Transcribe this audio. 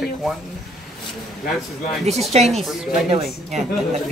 One. This is Chinese, by the way. Yan.